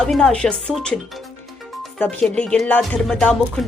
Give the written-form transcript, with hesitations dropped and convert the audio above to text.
ಅವಿನಾಶ ಸೂಚನೆ. ಸಭೆಯಲ್ಲಿ ಎಲ್ಲಾ ಧರ್ಮದ ಮುಖಂಡರು.